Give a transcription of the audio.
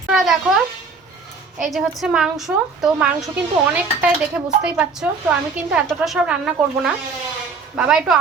দেখো এই যে হচ্ছে মাংস, তো মাংস কিন্তু অনেকটাই দেখে বুঝতেই পারছো। তো আমি কিন্তু এতটা সব রান্না করব না। বাবা একটু।